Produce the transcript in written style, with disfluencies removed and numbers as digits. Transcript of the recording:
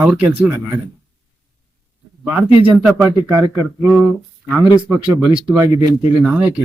ಅವ್ರ ಕೆಲಸಗಳು ಆಗಲ್ಲ. ಭಾರತೀಯ ಜನತಾ ಪಾರ್ಟಿ ಕಾರ್ಯಕರ್ತರು ಕಾಂಗ್ರೆಸ್ ಪಕ್ಷ ಬಲಿಷ್ಠವಾಗಿದೆ ಅಂತೇಳಿ ನಾವ್ಯಾಕೆ?